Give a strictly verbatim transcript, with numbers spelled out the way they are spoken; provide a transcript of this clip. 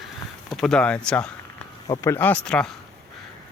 Попадається Opel Astra.